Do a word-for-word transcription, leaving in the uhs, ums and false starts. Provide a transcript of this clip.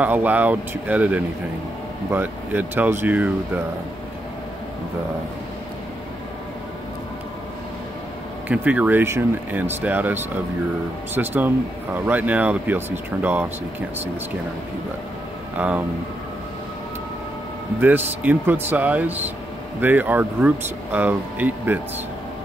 Allowed to edit anything, but it tells you the, the configuration and status of your system. Uh, right now the P L C is turned off, so you can't see the scanner I P, but um, this input size, they are groups of eight bits.